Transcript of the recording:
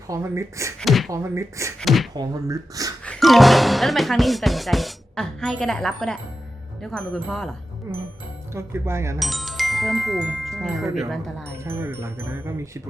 พร้อมสักนิดพร้อมสักนิดพร้อมสักนิด แล้วทำไมครั้งนี้ถึงตัดสินใจอ่ะให้ก็ได้รับก็ได้ ด้วยความเป็นคุณพ่อเหรอ อืมก็คิดว่าอย่างนั้นนะ เพิ่มภูมิช่วงนี้โควิดมันอันตราย ใช่แล้วเดี๋ยวหลังจากนั้นก็มีฉีด